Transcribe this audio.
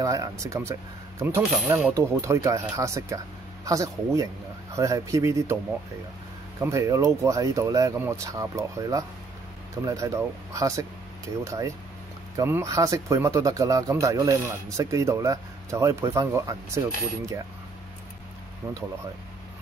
拉銀色、金色。咁通常咧我都好推介係黑色㗎，黑色好型㗎，佢係 PVD 鍍膜嚟㗎。咁譬如個 logo 喺呢度咧，咁我插落去啦，咁你睇到黑色幾好睇。咁黑色配乜都得㗎啦。咁但係如果你銀色呢度咧，就可以配翻個銀色嘅古典夾，咁樣塗落去。